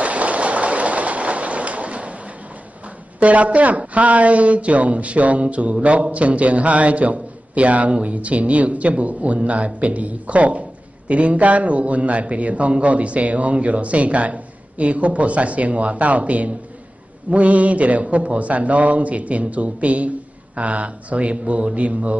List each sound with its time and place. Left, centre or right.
0.0 s train: right
3.2 s a man's voice: right